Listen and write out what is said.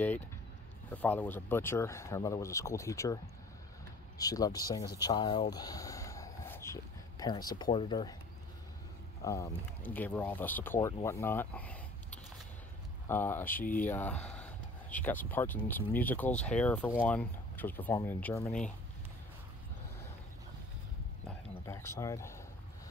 Her father was a butcher. Her mother was a school teacher. She loved to sing as a child. Parents supported her, gave her all the support and whatnot. She got some parts in some musicals, Hair for one, which was performing in Germany. Nothing on the backside.